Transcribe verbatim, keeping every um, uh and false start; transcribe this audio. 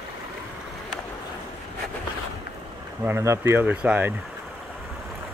Running up the other side.